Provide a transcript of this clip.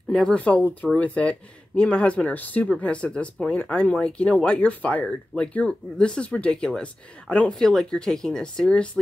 Never followed through with it. Me and my husband are super pissed at this point. I'm like, you know what? You're fired. Like, this is ridiculous. I don't feel like you're taking this seriously.